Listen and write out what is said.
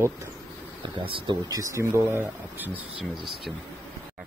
Tak já si to očistím dole a přinesu si mezistěny.